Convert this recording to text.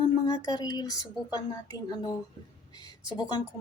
Mga Karylle, subukan natin subukan ko.